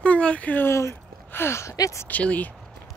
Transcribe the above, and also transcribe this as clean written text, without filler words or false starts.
It's chilly.